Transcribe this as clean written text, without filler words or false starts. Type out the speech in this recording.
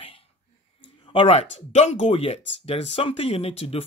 All right, don't go yet. There is something you need to do.